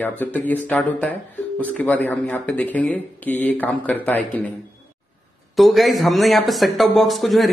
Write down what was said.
आप जब तक ये स्टार्ट होता है उसके बाद हम यहाँ पे देखेंगे कि ये काम करता है कि नहीं। तो गाइज हमने यहाँ पे set top box को जो है।